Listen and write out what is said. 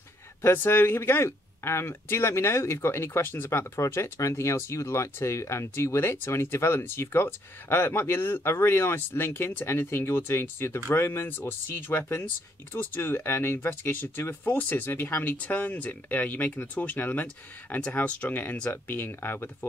But so here we go. Do let me know if you've got any questions about the project or anything else you would like to do with it, or any developments you've got. It might be a really nice link into anything you're doing to do with the Romans or siege weapons. You could also do an investigation to do with forces, maybe how many turns you make in the torsion element and to how strong it ends up being with the force.